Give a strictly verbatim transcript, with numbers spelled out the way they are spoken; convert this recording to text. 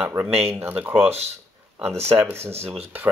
Not remain on the cross on the Sabbath, since it was.